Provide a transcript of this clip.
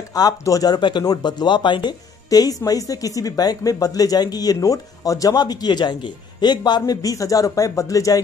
आप 2000 रुपए के नोट बदलवा पाएंगे। 23 मई से किसी भी बैंक में बदले जाएंगे ये नोट और जमा भी किए जाएंगे। एक बार में 20,000 रुपए बदले जाएंगे।